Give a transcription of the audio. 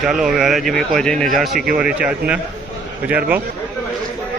ચાલો, હવે હરાજીમાં એકવાર જઈને જાણશી કેવો રહે છે આજના બજાર ભાવ.